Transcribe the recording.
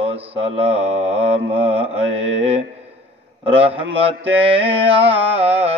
सलाम ऐ रहमत।